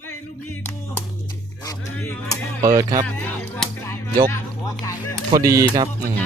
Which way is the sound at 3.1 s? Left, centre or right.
Centre.